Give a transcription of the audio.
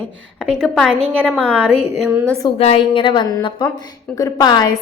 അപ്പോൾ എനിക്ക് പനി ഇങ്ങനെ മാറി ഒന്ന് സുഖമായി ഇങ്ങനെ വന്നപ്പം എനിക്കൊരു പായസം.